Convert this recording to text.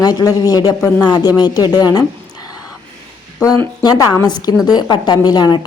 ആയിട്ടുള്ളൊരു വീഡിയോ അപ്പോൾ ഇന്ന് ആദ്യമായിട്ട് ഇടുകയാണ്. ഇപ്പം ഞാൻ താമസിക്കുന്നത് പട്ടാമ്പിയിലാണ് കേട്ടോ.